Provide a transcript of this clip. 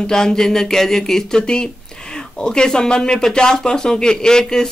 Transgender कैदियों की स्थिति के संबंध में 50 वर्षों के एक।